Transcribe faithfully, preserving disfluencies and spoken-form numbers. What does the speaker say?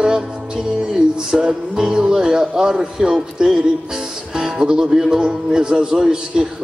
Птица, милая археоптерикс, в глубину мезозойских.